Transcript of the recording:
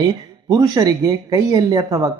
ಪುರುಷರಿಗೆ ಕೈಯಲ್ಲಿ ಅಥವಾ.